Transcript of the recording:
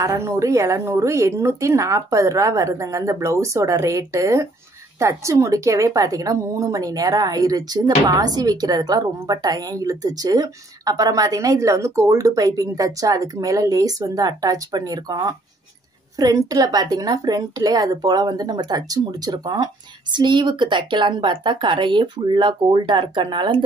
600, 700, 840 ரூபா வருதுங்க இந்த ப்ளவுஸோட ரேட்டு. தச்சு முடிக்கவே பார்த்தீங்கன்னா 3 மணி நேரம் ஆயிருச்சு. இந்த பாசி வைக்கிறதுக்கெலாம் ரொம்ப டைம் இழுத்துச்சு. அப்புறம் பார்த்தீங்கன்னா இதில் வந்து கோல்டு பைப்பிங் தச்சு அதுக்கு மேலே லேஸ் வந்து அட்டாச் பண்ணியிருக்கோம். ஃப்ரண்ட்டில் பார்த்தீங்கன்னா ஃப்ரண்ட்லேயே அது போல் வந்து நம்ம தச்சு முடிச்சிருக்கோம். ஸ்லீவுக்கு தைக்கலான்னு பார்த்தா கரையே ஃபுல்லாக கோல்டாக இருக்கனால இந்த